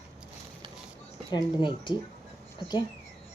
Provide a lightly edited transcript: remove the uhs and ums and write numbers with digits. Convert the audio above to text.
രണ്ട് nightie. Okay.